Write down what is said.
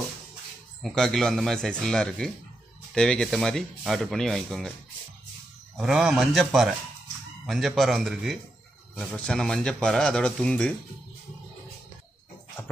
3/4 kilo அந்த மாதிரி சைஸ்லாம் இருக்குது. தேவைக்கேற்ற மாதிரி ஆர்டர் பண்ணி வாங்கிக்கோங்க. அப்புறம் மஞ்சப்பாறை வந்திருக்கு. அதில் ஃப்ரெஷ்ஷான மஞ்சப்பாறை, அதோட துண்டு.